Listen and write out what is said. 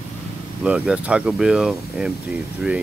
Look, that's Taco Bell empty, 3